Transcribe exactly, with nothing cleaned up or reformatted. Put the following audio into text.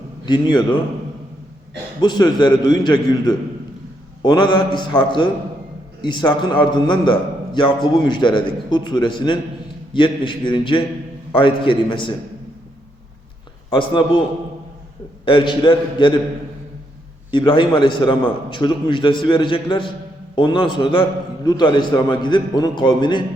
Dinliyordu. Bu sözleri duyunca güldü. Ona da İshak'ı, İshak'ın ardından da Yakup'u müjdeledik. Hud suresinin yetmiş birinci ayet kerimesi. Aslında bu elçiler gelip İbrahim Aleyhisselam'a çocuk müjdesi verecekler. Ondan sonra da Lut Aleyhisselam'a gidip onun kavmini